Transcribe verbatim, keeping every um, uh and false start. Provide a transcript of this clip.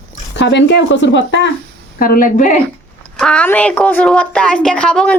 খাবেন কেউ কচুর ভর্তা? কারো লাগবে? আমি কচুর ভর্তা আজকে খাবো।